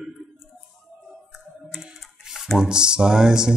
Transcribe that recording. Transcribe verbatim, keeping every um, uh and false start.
Font size.